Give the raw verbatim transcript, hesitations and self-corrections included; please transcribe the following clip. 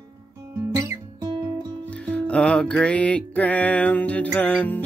A great grand adventure.